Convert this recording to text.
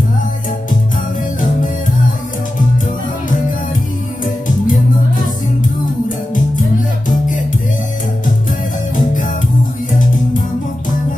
Abre la medalla, todo el Caribe, viendo tu cintura, tú le coqueteas, tú eres un cabulla, vamos pa' la.